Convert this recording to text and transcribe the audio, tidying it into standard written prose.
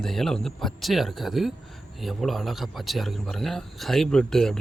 இந்த இலை வந்து பச்சையாக இருக்காது. எவ்வளோ அழகாக பச்சையாக இருக்குன்னு பாருங்கள். ஹைப்ரிட்டு.